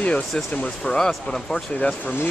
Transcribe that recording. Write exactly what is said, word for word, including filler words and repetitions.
System was for us, but unfortunately that's for music.